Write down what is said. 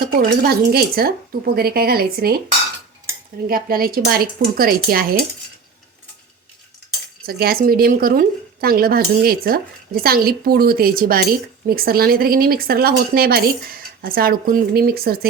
कोरडंच भाजून घ्यायचं, तूप वगैरे काय घालायचं नाही, कारण की आपल्याला याची बारीक पूड करायची आहे. असं गॅस मिडियम करून चांगलं भाजून घ्यायचं, म्हणजे चांगली पूड होते याची बारीक. मिक्सरला नाही तर की नाही मिक्सरला होत नाही बारीक, असं अडकून मी मिक्सरचं.